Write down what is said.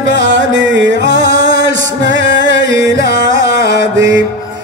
Beni aşk neyledim.